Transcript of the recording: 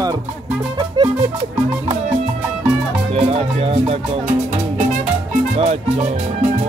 ¿Será que anda con un cacho?